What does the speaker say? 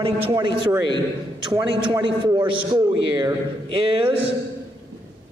2023-2024 school year is.